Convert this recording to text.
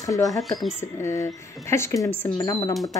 خلوها هكاك بحال شكل المسمنه منمطه.